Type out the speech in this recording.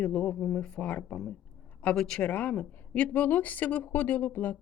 Ліловими фарбами, а вечорами від волосся виходило.